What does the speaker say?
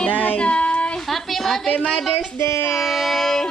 Day. Happy Mother's Day!